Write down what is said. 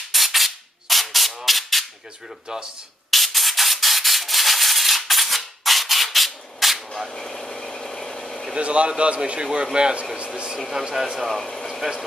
Spray it around. It gets rid of dust. All right. If there's a lot of dust, make sure you wear a mask, because this sometimes has asbestos.